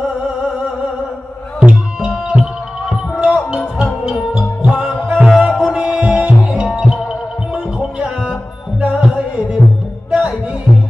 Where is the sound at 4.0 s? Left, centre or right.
Centre.